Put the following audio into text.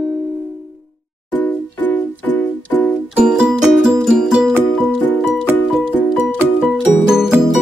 (no speech)